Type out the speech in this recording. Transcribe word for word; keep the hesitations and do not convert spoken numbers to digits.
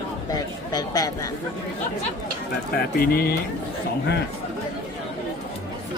แปดแปดแปดอ่ะ แปดแปดปีนี้สองห้า